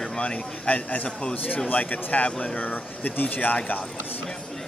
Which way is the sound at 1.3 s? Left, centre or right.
Left.